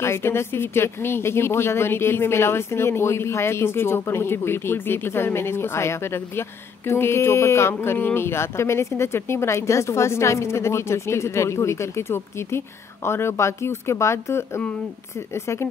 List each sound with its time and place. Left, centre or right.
0.0 s speech: left